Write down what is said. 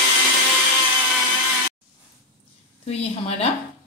तो ये हमारा